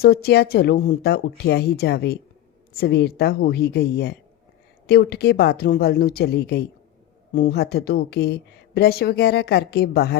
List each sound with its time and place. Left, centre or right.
0.0 s speech: left